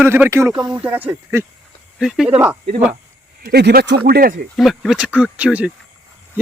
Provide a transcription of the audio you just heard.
হলো দেবার কি হলো? কেমন উল্টে গেছে। এই, এই, এই দেবা, এই দেবা, এই দেবার চোখ উল্টে গেছে। ইমা, এবার কি হয়েছে?